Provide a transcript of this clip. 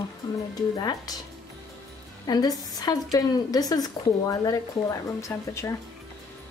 I'm gonna do that. And this is cool. I let it cool at room temperature.